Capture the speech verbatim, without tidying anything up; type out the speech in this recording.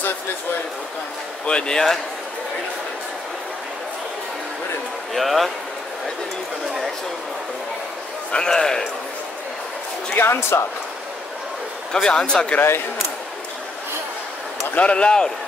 Daai fles waar jy vodka in. O nee. Hoor jy? Ja. Hy het nie by my nie, ek sou hom nog bring. Nee. Soek jy handsak? Kan jy handsak kry? Not allowed.